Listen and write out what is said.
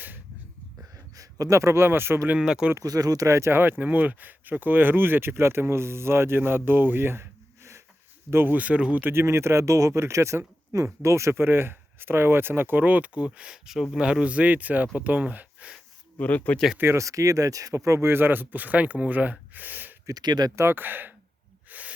Одна проблема, що, блін, на коротку сергу треба тягати, не можу, що коли груз я чіплятиму ззаді на довгу сергу, тоді мені треба довго переключатися, ну, довше перестраюватися на коротку, щоб нагрузитися, а потім потягти, розкидати. Попробую зараз по сухенькому вже підкидати так.